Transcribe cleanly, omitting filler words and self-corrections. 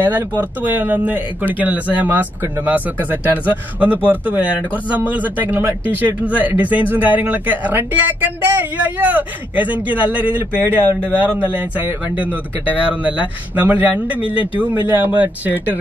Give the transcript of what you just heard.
ഏതായാലും പുറത്ത് പോയി ഒന്ന് കുളിക്കണല്ലോ. സോ ഞാൻ മാസ്ക് ഒക്കെ ഉണ്ട്, മാസ്ക് ഒക്കെ സെറ്റാണ്. സോ ഒന്ന് പുറത്ത് പോയാലുണ്ട് കുറച്ച് സംഭവങ്ങൾ സെറ്റാക്കി നമ്മളെ ടീഷർട്ടും ഡിസൈൻസും കാര്യങ്ങളൊക്കെ റെഡി ആക്കണ്ടേ. അയ്യോ അയ്യോ ഗൈസ്, എനിക്ക് നല്ല രീതിയിൽ പേടിയാവുന്നുണ്ട്. വേറെ ഒന്നല്ല, ഞാൻ വണ്ടി ഒന്ന് ഒതുക്കട്ടെ. വേറെ ഒന്നല്ല, നമ്മൾ 2 മില്യൺ 2 മില്യൺ ആകുമ്പോൾ ഷർട്ട്.